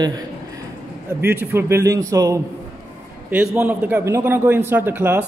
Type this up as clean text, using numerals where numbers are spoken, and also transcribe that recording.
A beautiful building. So here's one of the guys. We're not gonna go inside the class.